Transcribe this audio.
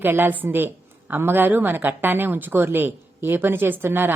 వెళ్లాల్సిందే. అమ్మగారు మన కట్టానే ఉంచుకోర్లే. ఏ పని చేస్తున్నా.